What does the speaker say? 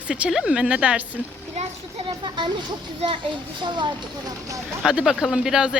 Seçelim mi? Ne dersin? Biraz şu tarafa anne, çok güzel elbise var bu taraflarda. Hadi bakalım biraz da.